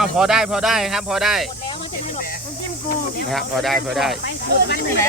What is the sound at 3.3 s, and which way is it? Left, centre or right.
Speech, centre.